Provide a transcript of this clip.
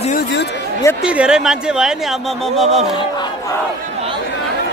Huge huge, यति धेरै मान्छे भयो नि। आम्मामामामा।